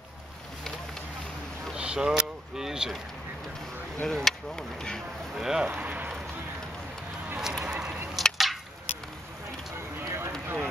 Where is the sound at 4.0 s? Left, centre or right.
Centre.